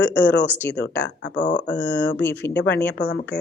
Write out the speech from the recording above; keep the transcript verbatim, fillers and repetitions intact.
Roast ചെയ്തു കേട്ടോ. അപ്പോൾ ബീഫിന്റെ പണി അപ്പോൾ നമുക്ക്.